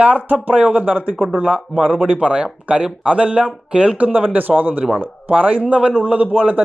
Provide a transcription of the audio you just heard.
അർത്ഥപ്രയോഗം നടത്തിക്കൊണ്ടുള്ള മറുപടി പറയാം. കാര്യം അതെല്ലാം കേൾക്കുന്നവന്റെ സ്വാതന്ത്ര്യമാണ്. പറയുന്നവനുള്ളതുപോലെ.